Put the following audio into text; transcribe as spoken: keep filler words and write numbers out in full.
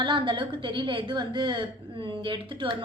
அந்த அளவுக்கு தெரியல எது வந்து எடுத்துகிட்டு வரணும்.